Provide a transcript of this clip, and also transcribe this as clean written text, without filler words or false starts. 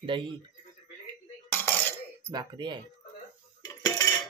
दही, भाकरी आहे.